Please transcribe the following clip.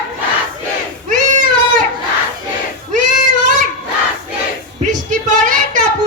We want! We want! বৃষ্টি পড়ে টাপু।